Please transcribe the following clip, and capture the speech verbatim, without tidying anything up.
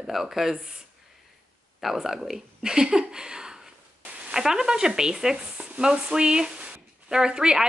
Though, because that was ugly. I found a bunch of basics mostly. There are three items.